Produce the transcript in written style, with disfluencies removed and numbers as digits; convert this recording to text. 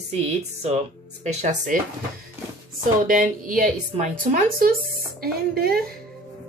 See it, so special set. So then here is my tomatoes and.